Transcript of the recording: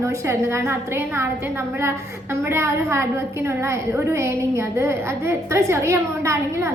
സന്തോഷമായിരുന്നു. കാരണം അത്രയും നാളത്തെ നമ്മുടെ ആ ഒരു ഹാർഡ് വർക്കിനുള്ള ഒരു ഏണിങ്, അത് എത്ര ചെറിയ എമൗണ്ട് ആണെങ്കിലും.